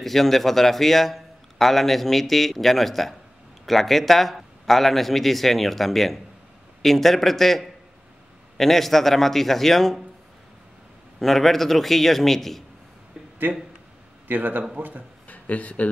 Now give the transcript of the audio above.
Dirección de fotografía, Alan Smithee ya no está. Claqueta, Alan Smithee Sr. también. Intérprete en esta dramatización, Norberto Trujillo Smithee. ¿Tienes la tapa puesta? Es el.